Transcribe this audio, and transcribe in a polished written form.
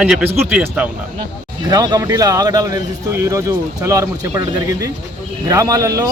అని చెప్పేసి గుర్తు చేస్తా ఉన్నారు. గ్రామ కమిటీల ఆగడాలు నిరసిస్తూ ఈరోజు చలో ఆర్మూర్ చేపట్టడం జరిగింది. గ్రామాలలో.